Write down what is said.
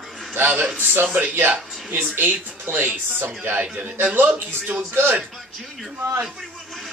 Now that somebody, yeah, in 8th place, some guy did it. And look, he's doing good. Come on.